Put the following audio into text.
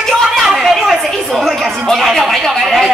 叫我等下，你会这意思会举真来了来了来了。